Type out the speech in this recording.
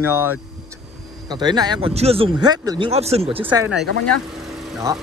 Cảm thấy là em còn chưa dùng hết được những option của chiếc xe này các bác nhá. Đó.